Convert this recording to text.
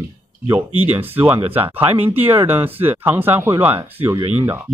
有1.4万个赞。排名第二呢是唐山会乱是有原因的。